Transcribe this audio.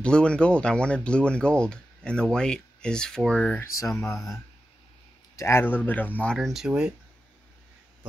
Blue and gold. I wanted blue and gold, and the white is for some to add a little bit of modern to it.